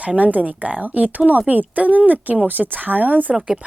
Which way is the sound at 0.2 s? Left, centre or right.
Right.